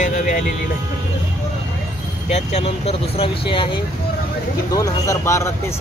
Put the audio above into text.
Gavi आलेली नाही. त्याच्यानंतर दुसरा विषय आहे की 2012 ते